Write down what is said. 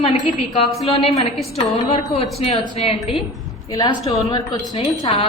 మనకి పీకాక్స్ లోనే మనకి స్టోన్ వర్క్ వచ్చినాయండి. ఇలా స్టోన్ వర్క్ వచ్చినాయి. చాలా.